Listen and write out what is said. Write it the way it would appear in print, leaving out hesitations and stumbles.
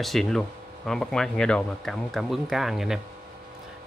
Xịn luôn. Đó, bắt máy thì nghe đồn là cảm ứng cá ăn nha anh em.